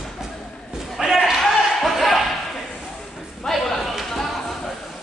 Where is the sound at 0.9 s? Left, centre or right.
Centre.